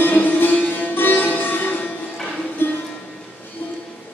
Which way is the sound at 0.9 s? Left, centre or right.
Left.